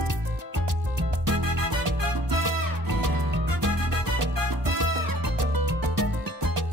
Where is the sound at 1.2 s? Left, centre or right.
Right.